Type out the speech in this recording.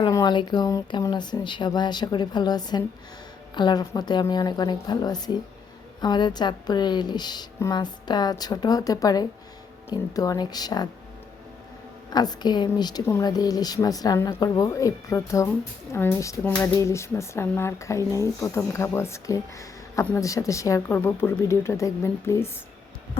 আসসালামু আলাইকুম, কেমন আছেন সবাই? আশা করি ভালো আছেন। আল্লাহর রহমতে আমি অনেক অনেক ভালো আছি। আমাদের চাঁদপুরের ইলিশ মাছটা ছোট হতে পারে, কিন্তু অনেক স্বাদ। আজকে মিষ্টি কুমড়া দিয়ে ইলিশ মাছ রান্না করব। এই প্রথম আমি মিষ্টি কুমড়া দিয়ে ইলিশ মাছ রান্না আর খাই নাই, প্রথম খাবো আজকে। আপনাদের সাথে শেয়ার করব, পুরো ভিডিওটা দেখবেন প্লিজ।